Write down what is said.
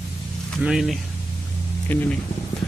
Nah ini nih.